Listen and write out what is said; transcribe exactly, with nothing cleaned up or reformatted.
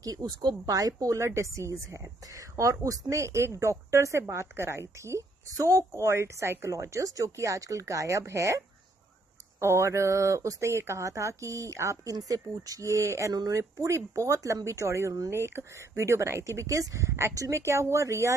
कि उसको bipolar disease है और उसने एक डॉक्टर से बात कराई थी, so called psychologist, जो कि आजकल गायब है। और उसने ये कहा था कि आप इनसे पूछिए, एंड उन्होंने पूरी बहुत लंबी चौड़ी उन्होंने एक वीडियो बनाई थी। Because actual में क्या हुआ, रिया।